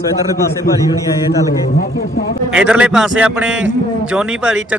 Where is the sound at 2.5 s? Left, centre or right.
Centre.